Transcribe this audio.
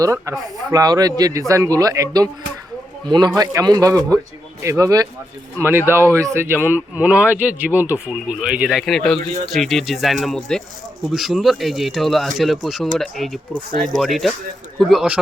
আর ফ্লাওয়ারের যে ডিজাইনগুলো একদম মনে হয় এমনভাবে এভাবে মানে দেওয়া হয়েছে যেমন মনে হয় যে জীবন্ত ফুলগুলো। এই যে দেখেন, এটা হচ্ছে 3D ডিজাইনের মধ্যে খুবই সুন্দর। এই যে এটা হলো আঁচলের প্রসঙ্গটা, এই যে পুরো ফুল বডিটা খুবই অসাধারণ।